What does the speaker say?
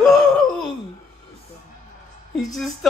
He's just.